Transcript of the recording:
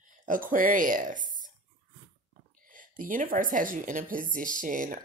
Aquarius, the universe has you in a position